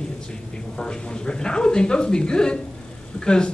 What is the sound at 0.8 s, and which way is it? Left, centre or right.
A man's voice, left.